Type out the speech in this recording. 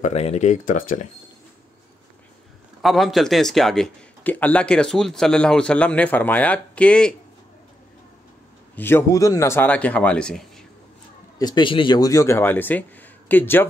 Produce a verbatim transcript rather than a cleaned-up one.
पर रहें, यानी कि एक तरफ चलें। अब हम चलते हैं इसके आगे कि अल्लाह के रसूल सल्लल्लाहु अलैहि वसल्लम ने फरमाया कि यहूद नसारा के हवाले से, स्पेशली यहूदियों के हवाले से, कि जब।